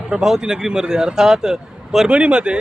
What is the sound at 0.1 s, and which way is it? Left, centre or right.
Speech, centre.